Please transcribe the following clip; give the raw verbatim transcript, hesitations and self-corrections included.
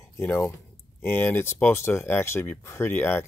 You know, and it's supposed to actually be pretty accurate.